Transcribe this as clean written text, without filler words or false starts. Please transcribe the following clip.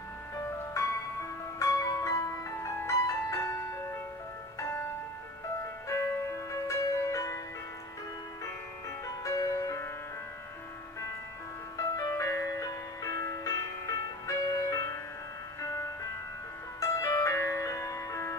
(no speech)